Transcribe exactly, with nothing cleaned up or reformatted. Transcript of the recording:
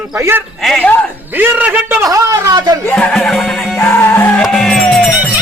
பெயர் வீரகண்ட மகாராஜன்.